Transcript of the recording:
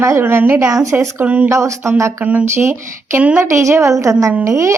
చూడండి డ్యాన్స్ వేసుకుంటా వస్తుంది అక్కడ నుంచి. కింద డీజే వెళ్తుందండి.